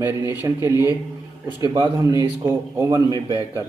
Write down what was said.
Marination के लिए। उसके बाद हमने इसको ओवन में बेक कर।